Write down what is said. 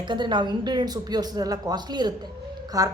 ಯಾಕಂದರೆ ನಾವು ingredients ಉಪಯೋಗಿಸೋದೆಲ್ಲ costly ಇರುತ್ತೆ. ಖಾರ.